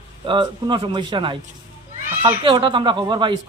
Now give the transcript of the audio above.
কোনো সমস্যা নাই। কালকে হঠাৎ আমরা খবর পাই।